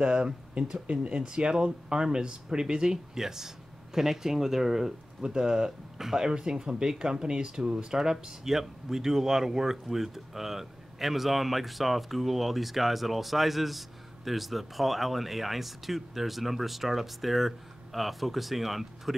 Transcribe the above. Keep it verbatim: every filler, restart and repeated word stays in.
Um, in, in, in Seattle, ARM is pretty busy. Yes. Connecting with their, with the uh, everything from big companies to startups. Yep, we do a lot of work with uh, Amazon, Microsoft, Google, all these guys at all sizes. There's the Paul Allen A I Institute. There's a number of startups there uh, focusing on putting